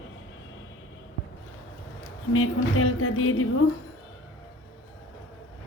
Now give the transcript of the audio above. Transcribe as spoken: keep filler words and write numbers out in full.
আমি এখন তেলটা দিয়ে দিব।